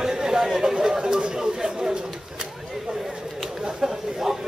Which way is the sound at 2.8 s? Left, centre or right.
Centre.